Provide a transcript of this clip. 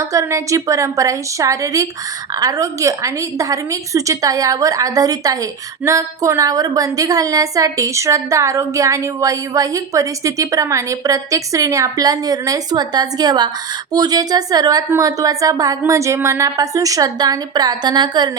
करण्याची परंपरा ही शारीरिक आरोग्य आणि धार्मिक सुचिता यावर आधारित आहे, न कोणावर बंदी घालण्यासाठी. श्रद्धा, आरोग्य आणि वैवाहिक परिस्थितीप्रमाणे प्रत्येक स्त्रीने आपला निर्णय स्वतःच घ्यावा. पूजेचा सर्वात महत्त्वाचा भाग म्हणजे मनापासून श्रद्धा आणि प्रार्थना करणे.